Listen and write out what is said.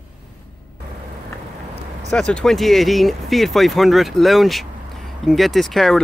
So that's our 2018 Fiat 500 Lounge. You can get this car with